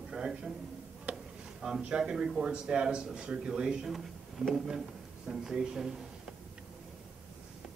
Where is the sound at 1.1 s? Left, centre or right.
Right.